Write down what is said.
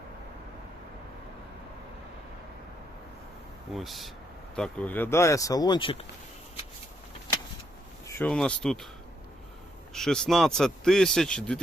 Ось так виглядає салончик. Що у нас тут? 16 тисяч.